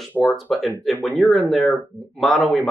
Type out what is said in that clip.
Sports, but and when you're in there mano a